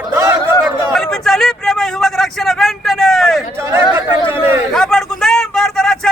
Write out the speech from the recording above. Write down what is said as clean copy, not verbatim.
కల్పించాలి ప్రేమ యువక రక్షణ వెంటనే. కాపాడుకుందాం భారత.